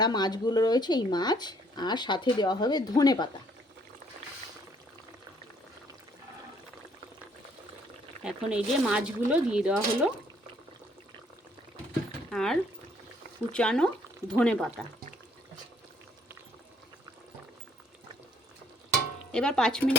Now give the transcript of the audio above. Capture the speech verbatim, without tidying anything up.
মাছগুলো রয়েছে এই মাছ, আর সাথে দেওয়া হবে ধনে পাতা। এখন এই যে মাছগুলো দিয়ে দেওয়া হলো আর কুচানো ধনে পাতা। এবার পাঁচ মিনিট।